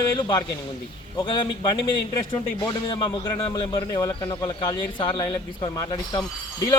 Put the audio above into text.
వేలు బార్గెనింగ్ ఉంది. ఒకవేళ మీకు బండి మీద ఇంట్రెస్ట్ ఉంటే ఈ బోర్డు మీద మా ముగ్గురు అన్నదమ్ముల నెంబర్ని ఎవరికన్నా ఒకళ్ళకి కాల్ చేసి సార్ లైన్లోకి తీసుకొని మాట్లాడిస్తాం. డీలో.